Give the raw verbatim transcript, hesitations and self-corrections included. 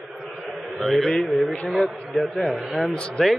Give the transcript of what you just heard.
Maybe, maybe we can get, get there. And they.